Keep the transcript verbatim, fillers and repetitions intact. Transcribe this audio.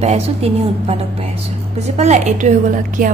পাই আছোঁ তিনি উৎপাদক পাই আছোঁ বুজি পালা এইটো হৈ গ'ল কি।